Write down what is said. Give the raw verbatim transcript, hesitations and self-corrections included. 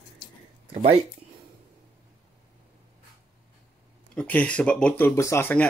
Terbaik. Okey, sebab botol besar sangat.